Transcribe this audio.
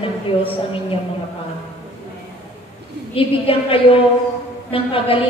Ng Diyos ang inyong mga paa. Bibigyan kayo ng kagalingan.